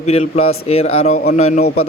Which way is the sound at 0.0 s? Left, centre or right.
Left.